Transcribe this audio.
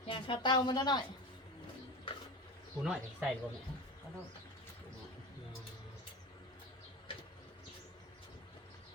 ย่างขาเต้ามันหน่อย ปูน้อยใส่บ่แม่ เอาลูก อืม